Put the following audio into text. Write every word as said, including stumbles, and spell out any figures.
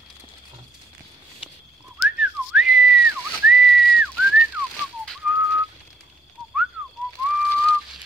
(no speech)